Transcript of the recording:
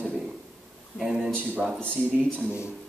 To be. And then she brought the CD to me.